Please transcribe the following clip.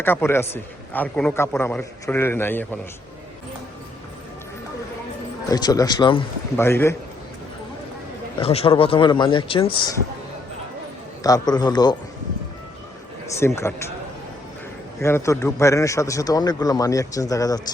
কাপড়ে আছি, আর কোনো কাপড় আমার শরীরে নাই এখন আর। এই চলে আসলাম বাইরে। এখন সর্বপ্রথম হলো মানি এক্সচেঞ্জ, তারপরে হলো সিম কার্ড। এখানে তো বাইরের সাথে সাথে অনেকগুলো মানি এক্সচেঞ্জ দেখা যাচ্ছে।